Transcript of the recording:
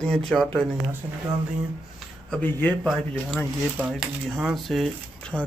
चार टाइलें यहाँ से निकाल दी हैं। अभी ये पाइप जो है ना, ये पाइप यहाँ से उठा।